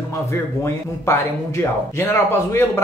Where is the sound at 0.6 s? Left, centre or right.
Left.